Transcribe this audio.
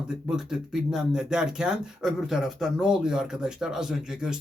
Bıktık bilmem ne derken öbür tarafta ne oluyor arkadaşlar? Az önce gösterdim.